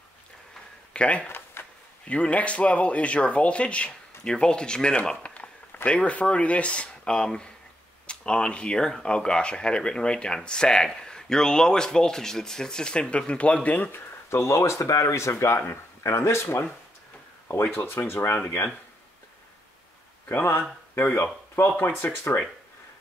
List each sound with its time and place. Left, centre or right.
0.9 s speech: centre
1.3 s a sound: left
2.0 s speech: left
5.2 s a sound: left
5.9 s speech: centre
13.9 s speech: left
20.2 s speech: left